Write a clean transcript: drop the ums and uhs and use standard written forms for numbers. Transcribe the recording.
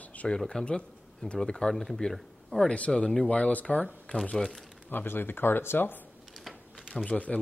Show you what it comes with, and throw the card in the computer. Alrighty, so the new wireless card comes with, obviously, the card itself. Comes with a